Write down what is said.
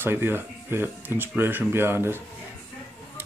Like the inspiration behind it.